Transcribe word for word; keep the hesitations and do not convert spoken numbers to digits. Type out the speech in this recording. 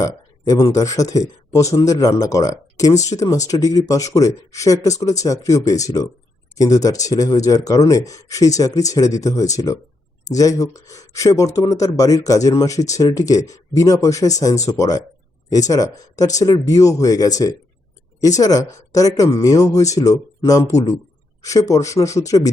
এবং তার সাথে পছন্দের রান্না করা। কেমিস্ট্রিতে মাস্টার ডিগ্রি পাশ করে সে একটা স্কুলে চাকরিও পেয়েছিল, কিন্তু তার ছেলে হয়ে যাওয়ার কারণে সেই চাকরি ছেড়ে দিতে হয়েছিল। যাই হোক, সে বর্তমানে তার বাড়ির কাজের মাসির ছেলেটিকে বিনা পয়সায় সায়েন্সও পড়ায়। এছাড়া তার ছেলের বিয়েও হয়ে গেছে। এছাড়া তার একটা মেয়েও হয়েছিল, নাম পুলু। সে পড়াশোনার সূত্রে।